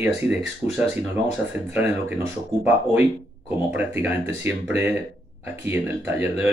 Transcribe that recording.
Y de excusas y nos vamos a centrar en lo que nos ocupa hoy, como prácticamente siempre aquí en el taller de.